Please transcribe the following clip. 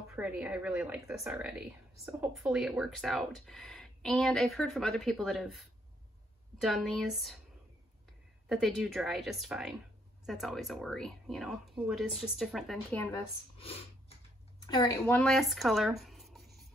Pretty. I really like this already. So hopefully it works out. And I've heard from other people that have done these that they do dry just fine. That's always a worry, you know, wood is just different than canvas. All right, one last color.